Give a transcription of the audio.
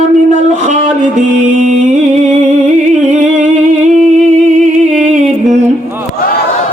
মিনাল খালিদিন।